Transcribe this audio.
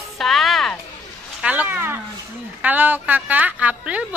Besar. Kalau kakak April.